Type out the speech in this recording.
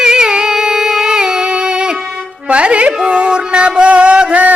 పరిపూర్ణ బోధ.